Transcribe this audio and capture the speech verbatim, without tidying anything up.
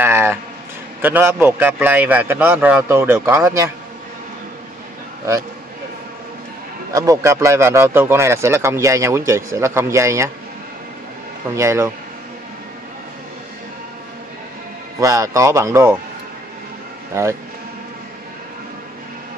À, kết nối Apple CarPlay và kết nối Android Auto đều có hết nha. Đấy. Apple CarPlay và Android Auto con này là sẽ là không dây nha quý anh chị, sẽ là không dây nhé, không dây luôn. Và có bản đồ. Đấy.